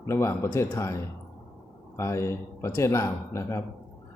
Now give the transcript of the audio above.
ระหว่างประเทศไทย ไปประเทศลาวนะครับ